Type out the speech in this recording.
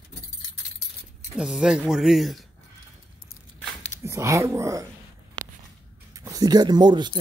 That's exactly what it is. It's a hot rod. He got the motor to stand.